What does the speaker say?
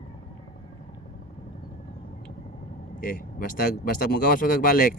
Okay, basta mo gawas pag balik.